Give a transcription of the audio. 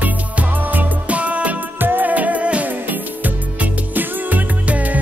Come what may, you'd better.